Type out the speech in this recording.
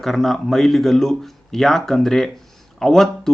ಪ್ರಕರಣ ಮೈಲಿಗಲ್ಲು. ಯಾಕಂದರೆ ಅವತ್ತು.